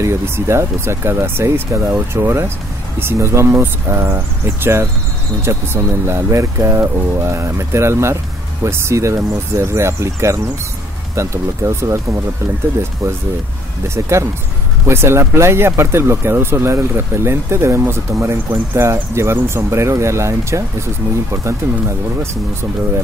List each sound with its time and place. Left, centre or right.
0.0 s speech: right